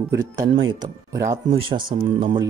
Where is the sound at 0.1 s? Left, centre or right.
Centre.